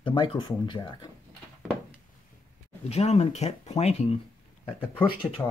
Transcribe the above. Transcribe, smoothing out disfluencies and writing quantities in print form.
The microphone jack. The gentleman kept pointing at the push-to-talk.